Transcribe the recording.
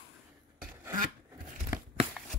(no speech)